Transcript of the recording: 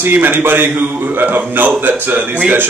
Team? Anybody who of note that these guys should